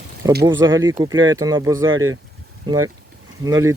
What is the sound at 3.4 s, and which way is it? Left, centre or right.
Speech, centre.